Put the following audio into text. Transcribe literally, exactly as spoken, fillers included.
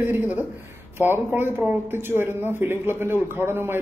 എഴുതിയിരിക്കുന്നത് ഫാറൂഖ് കോളേജിൽ പ്രവർത്തിച്ചു വരുന്ന ഫിലിം ക്ലബിന്റെ ഉദ്ഘാടനവുമായി.